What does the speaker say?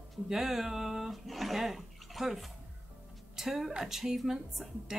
Yeah. Okay. Poof. 2 achievements.